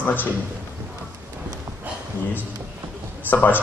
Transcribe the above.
Значение? Есть. Собачка.